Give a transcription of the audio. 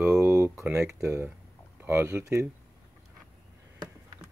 Go connect the positive.